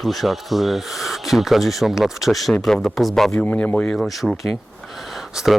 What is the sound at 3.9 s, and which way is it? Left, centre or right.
Speech, centre.